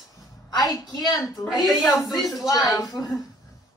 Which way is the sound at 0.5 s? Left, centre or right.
Left.